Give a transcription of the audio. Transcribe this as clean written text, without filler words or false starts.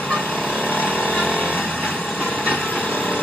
(no speech)